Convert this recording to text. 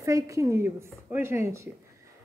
Fake news. Oi, gente.